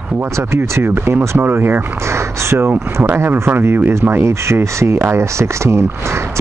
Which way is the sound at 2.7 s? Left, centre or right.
Right.